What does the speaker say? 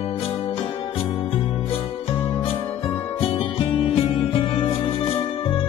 (no speech)